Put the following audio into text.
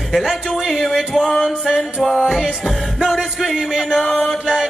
They like to hear it once and twice. Now they're screaming out like.